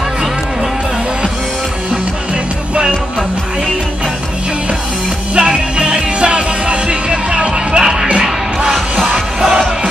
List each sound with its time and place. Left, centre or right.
5.4 s music: centre